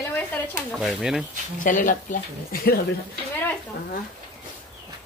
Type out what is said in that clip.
Le voy a estar echando. Vaya, miren. Echale la plaza. Primero esto. Ajá.